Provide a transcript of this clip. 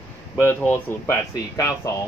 เบอร์โทร 08492